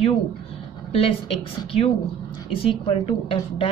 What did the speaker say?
Plus x cube is equal to f.